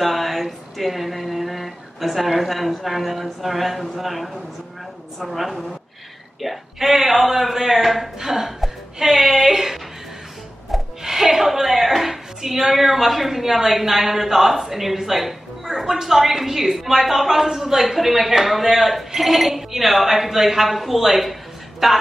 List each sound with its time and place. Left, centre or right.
0.0 s a sound: centre
3.9 s a man's voice: centre
11.0 s a woman's voice: centre